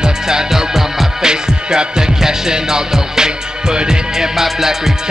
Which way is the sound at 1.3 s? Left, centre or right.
Right.